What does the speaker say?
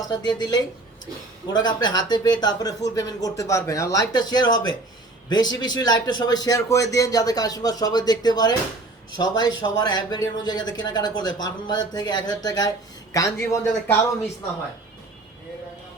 দিয়ে দিলেই প্রোডাক্ট আপনি হাতে পেয়ে তারপরে ফুল পেমেন্ট করতে পারবেন। আর লাইভটা শেয়ার হবে, বেশি বেশি লাইভটা সবাই শেয়ার করে দিন, যাতে কাস্টমার সবাই দেখতে পারে, সবাই সবার অ্যাবিলিটি অনুযায়ী যাতে কেনাকাটা করতে পাটন বাজার থেকে 1000 টাকায় কাঞ্জিভরম যাতে কারো মিস না হয়।